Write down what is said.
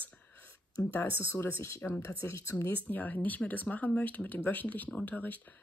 Und da ist es so, dass ich tatsächlich zum nächsten Jahr hin nicht mehr das machen möchte mit dem wöchentlichen Unterricht.